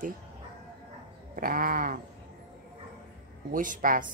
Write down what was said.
Para o espaço.